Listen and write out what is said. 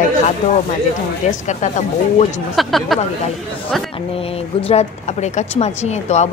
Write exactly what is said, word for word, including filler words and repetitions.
ખાધો, મારા જેઠાણી ટેસ્ટ કરતા હતા, બહુ જ મસ્ત બાકી કાલે. અને ગુજરાત આપણે કચ્છમાં છીએ તો આ.